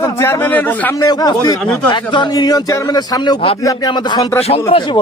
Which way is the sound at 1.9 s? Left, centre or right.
Left.